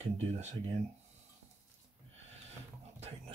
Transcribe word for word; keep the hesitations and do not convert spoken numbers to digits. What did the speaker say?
Can do this again. I'll tighten the